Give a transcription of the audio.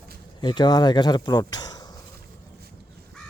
এটা 2.5 কাঠার প্লট।